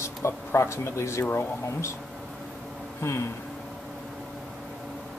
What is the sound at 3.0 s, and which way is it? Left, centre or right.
Speech, left.